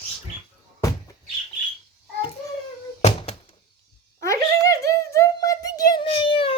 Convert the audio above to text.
Arkadaşlar, durmadı gene ya.